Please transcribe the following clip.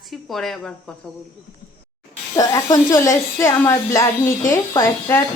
পরে আবার কথা বলবো। তো এখন চলে এসছে আমার ব্লাড নিতে কয়েকটা।